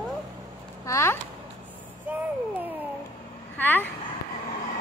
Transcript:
Ha? Ha?